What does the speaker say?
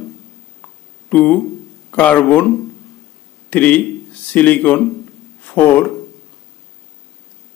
2 carbon, 3 silicon, 4।